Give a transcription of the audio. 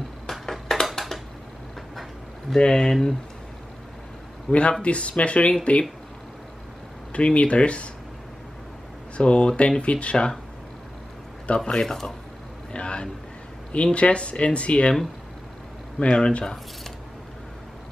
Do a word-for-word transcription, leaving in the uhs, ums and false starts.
Then, we have this measuring tape, three meters. So, ten feet siya. Ito, pakita ko. Ayan. Inches and C M. Meron siya.